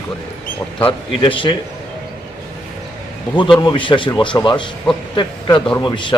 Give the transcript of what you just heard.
করে। অর্থাৎ এই দেশে বহু ধর্মবিশ্বাসীর বসবাস, প্রত্যেকটা ধর্মবিশ্বাস।